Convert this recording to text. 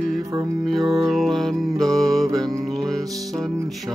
From your land of endless sunshine.